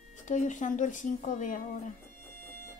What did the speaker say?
Estoy usando el 5B ahora.